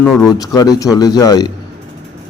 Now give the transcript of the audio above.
রোজগারে চলে যায়।